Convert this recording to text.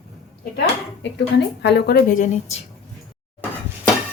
এটা একটুখানি ভালো করে ভেজে নিচ্ছি।